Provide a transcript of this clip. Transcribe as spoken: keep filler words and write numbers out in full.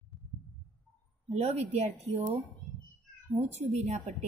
Hello વિદ્યાર્થીઓ, હું છું બીના પટેલ.